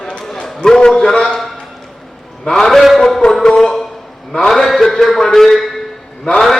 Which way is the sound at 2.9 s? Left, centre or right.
Centre.